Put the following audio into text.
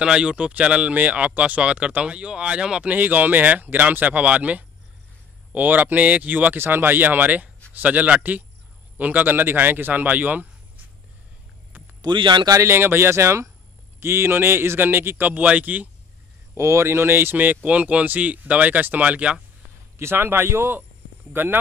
YouTube channel में आपका स्वागत करता हूं। भाइयों, आज हम अपने ही गांव में हैं, ग्राम सैफाबाद में, और अपने एक युवा किसान भाई है हमारे सजल राठी, उनका गन्ना दिखाएं किसान भाइयों। हम पूरी जानकारी लेंगे भैया से हम कि इन्होंने इस गन्ने की कब बुआई की और इन्होंने इसमें कौन कौन सी दवाई का इस्तेमाल किया। किसान भाइयों, गन्ना।